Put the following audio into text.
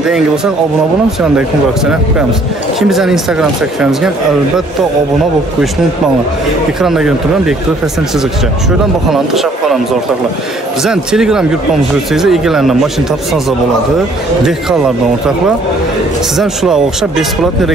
Yangi bo'lsangiz obuna bo'lamiz, yonidagi qo'ng'iroqchani qilib qo'yamiz. Kim bizning Instagram sahifamizga ham albatta obuna bo'lib qo'yishni unutmanglar. Ekranda ko'rinib turgan Bektur pastdan chiziqcha. Shu yerdan baholarni tashlab qo'yamiz o'rtoqlar. Bizning Telegram guruhimizga o'tsangizlar, egalaridan mashina topsangiz bo'ladi. Dehqonlardan o'rtoqlar. Siz ham shularga o'xshab бесплатный.